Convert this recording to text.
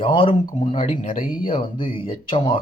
யாரும்க்கு முன்னாடி நிறைய வந்து எச்சமாக.